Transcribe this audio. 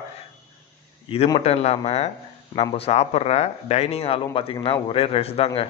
இது மட்டும் இல்லாமல் நம்ம சாப்பிட்ற டைனிங் ஹாலும் பார்த்திங்கன்னா ஒரே ரஷ் தாங்க.